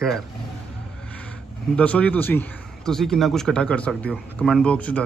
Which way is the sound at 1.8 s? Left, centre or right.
Centre.